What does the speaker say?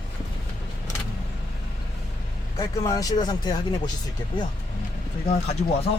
깔끔한 실내 상태 확인해 보실 수 있겠고요. 저희가 가지고 와서.